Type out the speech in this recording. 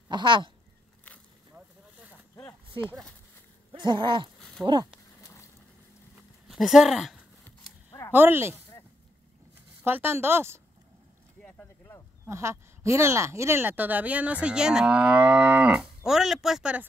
Ajá. Sí. Cerra. Ahora. Becerra. Órale. Faltan dos. Sí, ya están de aquel lado. Ajá. Mírenla, mírenla, todavía no se llena. Órale pues para.